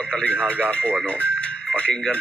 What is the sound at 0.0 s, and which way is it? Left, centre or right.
Speech, centre.